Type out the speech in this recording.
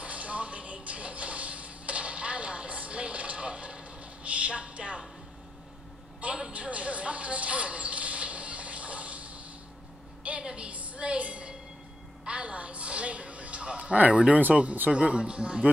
Dominating. Ally slain. Shut down. Enemy turret under attack. Enemy slain. Ally slain. All right, we're doing so good.